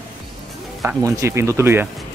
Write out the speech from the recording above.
Tak ngunci pintu dulu ya.